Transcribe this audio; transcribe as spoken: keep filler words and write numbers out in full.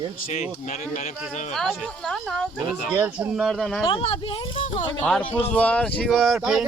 Şey, Meryem, Meryem teyzeme ver. Şey. Aldık lan aldık. Kız gel şunlardan hadi. Vallahi bir helva kaldı. Karpuz var, şey var, peynir.